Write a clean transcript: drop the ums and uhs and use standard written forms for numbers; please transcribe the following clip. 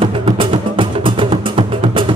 (no speech)